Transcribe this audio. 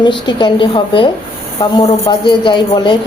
মিষ্টি ক্যান্ডি হবে বা মোরব্বা যে যাই বলে।